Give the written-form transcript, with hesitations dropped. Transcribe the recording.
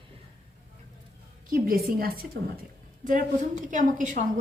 কি ব্লেসিং আসছে তোমাদের। যারা প্রথম থেকে আমাকে সঙ্গ